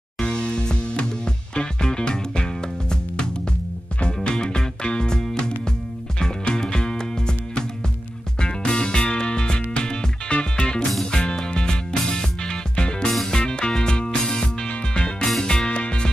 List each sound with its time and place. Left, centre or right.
0.2 s music: left